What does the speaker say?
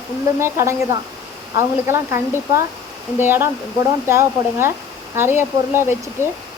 ஃபுல்லுமே கடைங்க தான். அவங்களுக்கெல்லாம் கண்டிப்பாக இந்த இடம் குடோன் தேவைப்படுங்க. நிறைய பொருளை வச்சுட்டு.